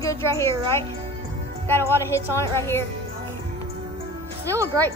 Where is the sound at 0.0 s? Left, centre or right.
Centre.